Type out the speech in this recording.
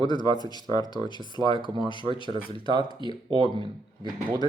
Буде 24 числа якомога швидше результат і обмін відбудеться.